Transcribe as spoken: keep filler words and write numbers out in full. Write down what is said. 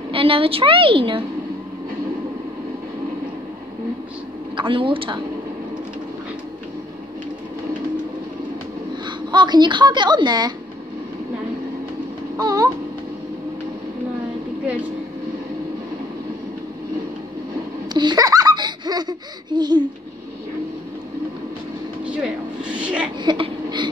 Another train. Oops. Got on the water. Oh, can your car get on there? No. Oh. No, it'd be good. Did you hear? Oh, shit.